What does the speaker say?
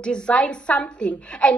Design something and